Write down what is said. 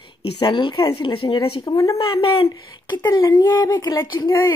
Y sale el Hans y la señora así como, no mamen, quiten la nieve, que la chingada.